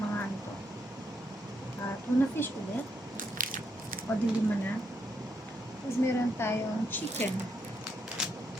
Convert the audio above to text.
Mga ano to. Tuna fish ulit. O dilima na. Tapos meron tayong chicken.